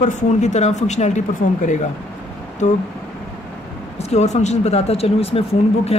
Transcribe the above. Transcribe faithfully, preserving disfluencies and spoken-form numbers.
Phone की तरह functionality perform करेगा। तो इसके और फंक्शन बताता चलूँ, इसमें फ़ोन बुक है।